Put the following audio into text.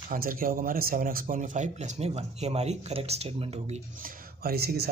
Answer क्या होगा हमारा 7x upon में 5 प्लस में 1, ये हमारी करेक्ट स्टेटमेंट होगी। और इसी के साथ।